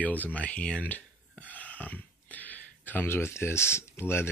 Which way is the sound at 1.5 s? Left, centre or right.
Left.